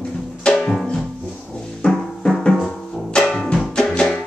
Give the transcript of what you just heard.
(no speech)